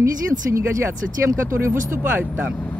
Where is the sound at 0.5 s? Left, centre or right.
Right.